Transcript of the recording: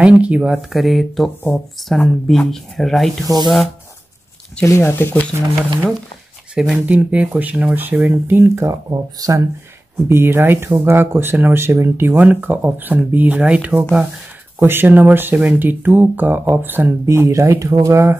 9 की बात करें तो option B right होगा। चलिए आते क्वेश्चन नंबर हम लोग 17 पे। क्वेश्चन नंबर 17 का option B right होगा। क्वेश्चन नंबर 71 का option B right होगा। Question number 72 का option B right होगा।